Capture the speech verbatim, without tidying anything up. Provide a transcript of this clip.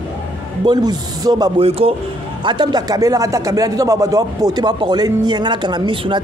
Boni buzoba boye ko? Ata moto akabelanga, ata akabelanga te, to bato bapote bapakole nie, nga nakanga misu na.